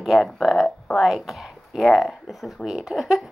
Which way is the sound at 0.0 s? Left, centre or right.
Centre.